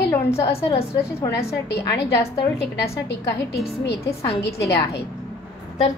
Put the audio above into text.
हे लोणचं असं रसरशीत होण्यासाठी आणि जास्त वेळ टिकण्यासाठी काही टिप्स मी इथे सांगितलेल्या आहेत. तर.